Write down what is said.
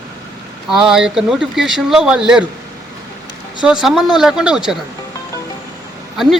ఆ యొక్క నోటిఫికేషన్లో వాళ్ళు లేరు. సో సంబంధం లేకుండా వచ్చారు వాళ్ళు. అన్ని.